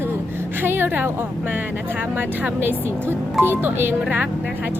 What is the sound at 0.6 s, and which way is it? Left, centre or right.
A woman's voice, right.